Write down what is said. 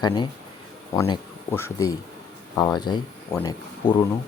এখানে অনেক ওষুধই পাওয়া যায়, অনেক পুরনো।